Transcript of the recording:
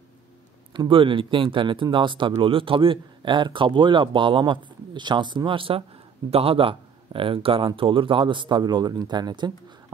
Böylelikle internetin daha stabil oluyor. Tabi eğer kabloyla bağlama şansın varsa daha da garanti olur. Daha da stabil olur internetin.